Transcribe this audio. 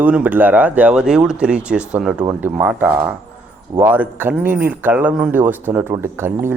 దేవుని బిడ్డలారా, దేవదేవుడు తెలియచేస్తున్నటువంటి మాట, వారు కన్నీళ్ళు కళ్ళ నుండి వస్తున్నటువంటి కన్నీళ్ళు.